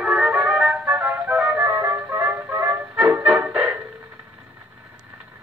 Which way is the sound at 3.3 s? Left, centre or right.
Centre.